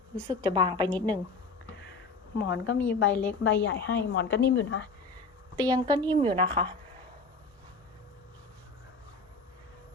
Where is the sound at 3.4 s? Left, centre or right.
Left.